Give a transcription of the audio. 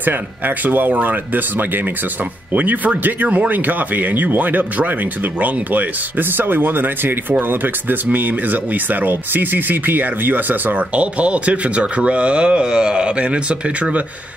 10. Actually, while we're on it, this is my gaming system. When you forget your morning coffee and you wind up driving to the wrong place. This is how we won the 1984 Olympics. This meme is at least that old. CCCP out of USSR. All politicians are corrupt. And it's a picture of a